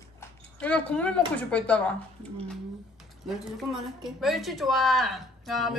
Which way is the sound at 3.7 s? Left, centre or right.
Centre.